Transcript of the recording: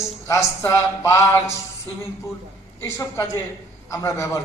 রাস্তা, park, swimming pool এইসব কাজে আমরা ব্যবহার।